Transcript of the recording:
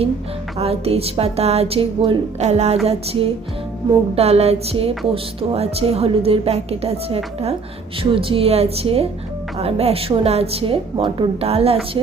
আর তেজপাতা আছে, গোল এলাচ আছে, মুগ ডাল আছে, পোস্ত আছে, হলুদের প্যাকেট আছে একটা, সুজি আছে, আর বেসন আছে, মটর ডাল আছে।